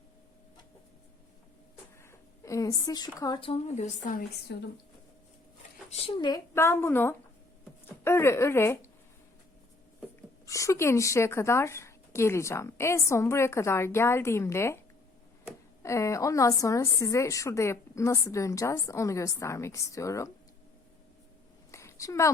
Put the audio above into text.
Size şu kartonumu göstermek istiyordum. Şimdi ben bunu öre öre şu genişliğe kadar geleceğim. En son buraya kadar geldiğimde ondan sonra size şurada nasıl döneceğiz onu göstermek istiyorum. Şimdi ben